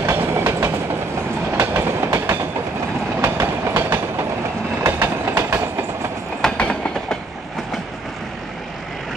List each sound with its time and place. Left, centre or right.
0.0 s train: right
6.5 s train: centre